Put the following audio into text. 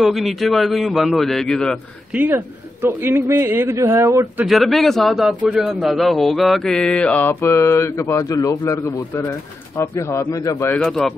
होगी, नीचे को आएगी, यूँ बंद हो जाएगी ज़रा, ठीक है। तो इनमें एक जो है वो तजर्बे के साथ आपको जो है अंदाज़ा होगा कि आप के पास जो लो फ्लायर कबूतर है आपके हाथ में जब आएगा तो आपको।